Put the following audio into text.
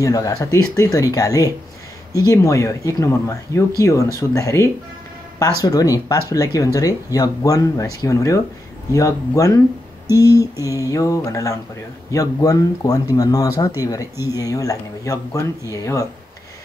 लगाएको छ। त्यस्तै तरिकाले इगे मयो एक नम्बरमा यो के हो भनेर सोद्धाखेरि पासपोर्ट हो नि। पासपोर्टलाई के भन्छ अरे? यगवन भनेपछि के भन्नु पर्यो? यगवन इएयो भनेर लाउनु पर्यो। यगवनको अन्तिममा न छ, त्यही भएर इएयो लाग्ने भयो, यगवन इएयो।